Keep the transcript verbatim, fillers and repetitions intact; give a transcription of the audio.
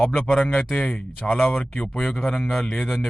జాబ్ల పరంగా అయితే చాలా వరకు ఉపయోగకరంగా లేదని.